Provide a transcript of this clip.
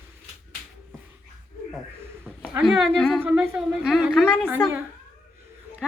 아니야, 아니야. 손 가만히 있어, 가만히 있어. 아니야, 응, 가만히 있어. 아니야.